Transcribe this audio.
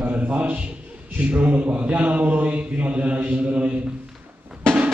Care faci și împreună cu Adriana Moroi, vino Adriana aici lângă noi.